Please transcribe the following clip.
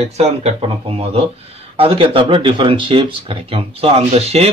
Hexagon cut பண்ண போகும்போதோ அதுக்கேற்றாப்புல different shapes கிடைக்கும். So அந்த ஷேப்.